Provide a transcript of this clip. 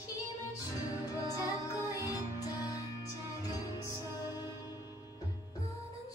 힘을 주어 잡고 있던 작은 손.